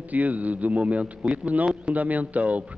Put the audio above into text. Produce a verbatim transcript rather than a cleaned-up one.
Sentido do momento político, não fundamental.